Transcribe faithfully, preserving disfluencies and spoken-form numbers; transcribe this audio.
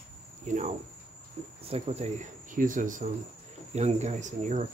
You know, it's like what they accuse those um, young guys in Europe.